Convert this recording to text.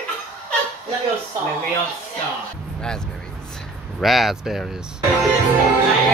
Leviosa. Leviosa. Raspberries. Raspberries.